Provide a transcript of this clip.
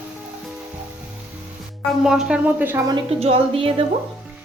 আর মশলার মধ্যে সামান্য একটু জল দিয়ে দেবো।